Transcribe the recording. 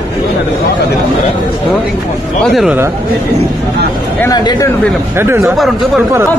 ಅದೇರ್ವರ? Super super.